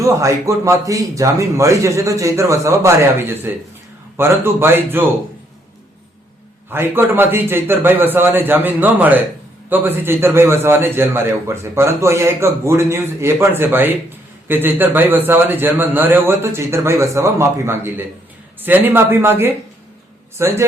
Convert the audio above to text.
જો હાઈકોર્ટમાંથી જામીન મળી જશે તો ચૈતર વસાવા બહાર આવી જશે. પરંતુ ભાઈ, જો હાઈકોર્ટમાંથી ચૈતરભાઈ વસાવાને જામીન ન મળે તો પછી ચૈતરભાઈ વસાવાને જેલમાં રહેવું પડશે. પરંતુ અહીંયા એક ગુડ ન્યૂઝ એ પણ છે ભાઈ, કે ચૈતરભાઈ વસાવાને જેલમાં ન રહેવું હોય તો ચૈતરભાઈ વસાવા માફી માંગી લે. શેની માફી માંગે? સંજય